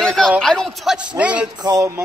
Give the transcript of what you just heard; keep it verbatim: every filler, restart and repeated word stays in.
I don't touch snakes. Call.